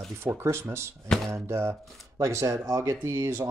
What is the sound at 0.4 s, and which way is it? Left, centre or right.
Speech, right.